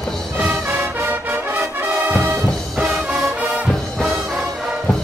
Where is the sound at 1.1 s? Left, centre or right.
Right.